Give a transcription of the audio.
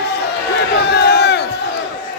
Keep him there!